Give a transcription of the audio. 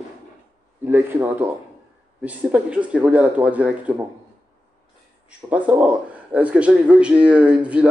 Il l'a écrit dans la Torah. Mais si c'est pas quelque chose qui est relié à la Torah directement, je peux pas savoir. Est-ce qu'Hachem il veut que j'ai une villa?